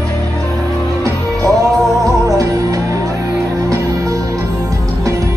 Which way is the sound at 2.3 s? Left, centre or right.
Right.